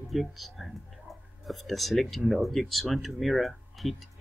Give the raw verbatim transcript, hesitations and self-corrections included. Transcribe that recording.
Objects, and after selecting the objects you want to mirror, hit.